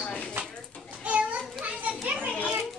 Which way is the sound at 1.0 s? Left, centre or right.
Right.